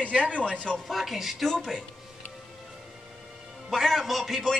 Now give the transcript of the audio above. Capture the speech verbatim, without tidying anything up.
Is everyone so fucking stupid? Why aren't more people